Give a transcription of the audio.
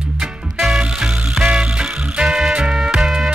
(no speech)